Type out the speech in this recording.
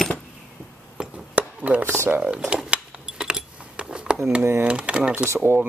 Left side. And then I have this oil.